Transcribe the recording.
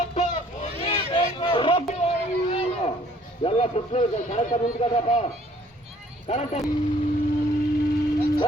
ಎಲ್ಲ ಸುತ್ತಲೂ correct ನಿಂತ್ಕೊಳ್ರಪ್ಪ, correct.